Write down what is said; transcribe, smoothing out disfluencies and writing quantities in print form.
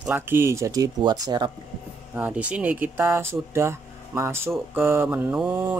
lagi, jadi buat serep. Nah, di sini kita sudah masuk ke menu.